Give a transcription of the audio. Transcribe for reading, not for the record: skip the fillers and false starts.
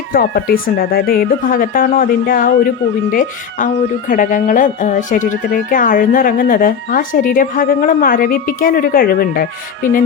Properties ഉണ്ട്. അതായത് ഏത് ഭാഗത്താണോ അതിൻ്റെ ആ ഒരു പൂവിൻ്റെ ആ ഒരു ഘടകങ്ങൾ ശരീരത്തിലേക്ക് ആഴ്ന്നിറങ്ങുന്നത്, ആ ശരീരഭാഗങ്ങൾ മരവിപ്പിക്കാൻ ഒരു കഴിവുണ്ട്. പിന്നെ